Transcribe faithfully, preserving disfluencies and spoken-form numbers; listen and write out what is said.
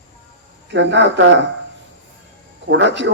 त्यांना आता कोणाची.